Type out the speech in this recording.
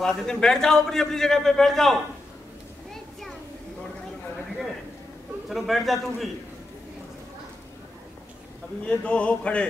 देते हैं। बैठ जाओ अपनी अपनी जगह पे बैठ जाओ। चलो बैठ जा तू भी। अभी ये दो हो खड़े।